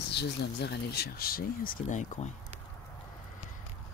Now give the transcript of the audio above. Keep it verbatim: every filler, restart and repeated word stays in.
Juste la misère à aller le chercher, parce qu'il est dans un coin.